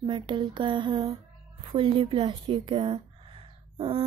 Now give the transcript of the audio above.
Metal का है, fully plastic है।